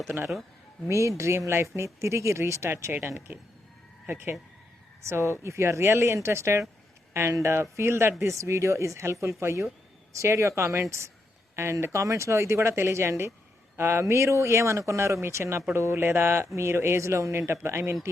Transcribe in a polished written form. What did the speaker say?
అవుతున్నారు మీ డ్రీమ్ లైఫ్ని తిరిగి రీస్టార్ట్ చేయడానికి. Okay, so if you are really interested and feel that this video is helpful for you, share your comments. And కామెంట్స్లో ఇది కూడా తెలియజేయండి, మీరు ఏమనుకున్నారు మీ చిన్నప్పుడు లేదా మీరు ఏజ్లో ఉండేటప్పుడు, I mean.